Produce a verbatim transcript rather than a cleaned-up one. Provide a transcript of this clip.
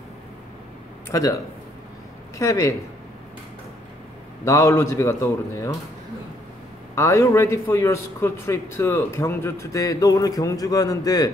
가자. 케빈. 나홀로 집에가 떠오르네요. Are you ready for your school trip to 경주 today? 너 오늘 경주 가는데.